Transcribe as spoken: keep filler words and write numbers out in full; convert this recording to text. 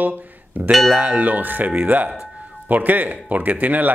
De la longevidad. ¿Por qué? Porque tiene la